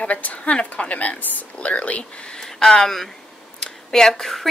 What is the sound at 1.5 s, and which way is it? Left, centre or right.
Speech, left.